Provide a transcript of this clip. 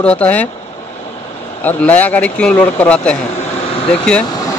होता है और नया गाड़ी क्यों लोड करवाते हैं। देखिए।